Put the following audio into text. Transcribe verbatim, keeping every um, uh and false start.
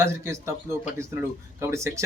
Case తప్పుదో పట్టిస్తున్నాడు. కాబట్టి section.